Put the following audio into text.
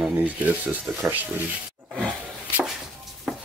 On these discs is the crush sleeve.